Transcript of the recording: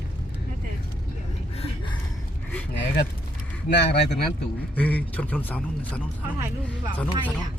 แล้วแต่เกี่ยวเลย ไหนก็นั่งอะไรตรงนั้นตู่ เฮ้ยชนชนสาวนุ่นสาวนุ่น เขาถ่ายรูปหรือเปล่า สาวนุ่นสาวนุ่น